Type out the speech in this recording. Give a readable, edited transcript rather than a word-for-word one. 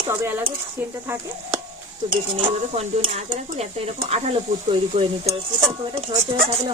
তবে এলাচের সেন্টটা থাকে। তো দেখুন এইভাবে কন্টিনিউ নাড়াচাড়া করে একটা এরকম আঠালো পুর তৈরি করে নিতে হবে। পুরটা খুব একটা ঝরঝরে থাকলে।